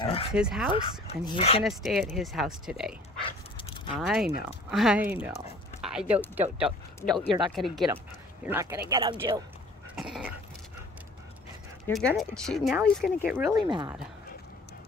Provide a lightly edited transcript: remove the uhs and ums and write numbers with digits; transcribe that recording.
That's his house, and he's going to stay at his house today. I know, I know. I don't, no, you're not going to get him. You're not going to get him, Jill. Now he's going to get really mad.